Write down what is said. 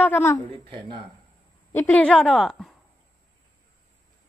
Ra mà. Ít bia ra đó.